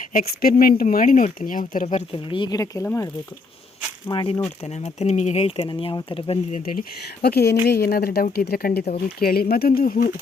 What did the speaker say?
Experiment ಮಾಡಿ ನೋಡ್ತೇನೆ ಯಾವ ಥರ ಬರ್ತದೆ ನೋಡಿ. ಈ ಗಿಡಕ್ಕೆಲ್ಲ ಮಾಡಬೇಕು, ಮಾಡಿ ನೋಡ್ತೇನೆ, ಮತ್ತು ನಿಮಗೆ ಹೇಳ್ತೇನೆ ನಾನು ಯಾವ ಥರ ಬಂದಿದೆ ಅಂತೇಳಿ. ಓಕೆ, ಎನಿವೇ ಏನಾದರೂ ಡೌಟ್ ಇದ್ದರೆ ಖಂಡಿತವಾಗ್ಲೂ ಕೇಳಿ. ಮತ್ತೊಂದು.